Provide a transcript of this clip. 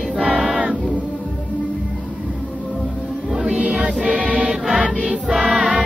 Zangu unioshe kabisa.